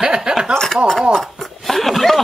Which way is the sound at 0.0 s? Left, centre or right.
Centre.